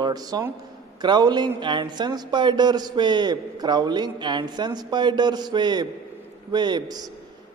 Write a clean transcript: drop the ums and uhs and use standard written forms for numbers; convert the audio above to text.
Bird song. Crawling ants and spiders web, crawling ants and spiders webs.